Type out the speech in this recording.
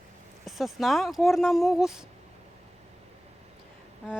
Сосна горна мугус.